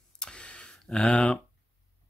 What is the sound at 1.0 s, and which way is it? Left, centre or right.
Speech, left.